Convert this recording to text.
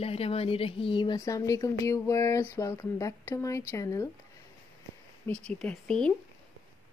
Bismillahirrahmanirrahim. Assalamu alaikum viewers, welcome back to my channel Mishti Tehseen.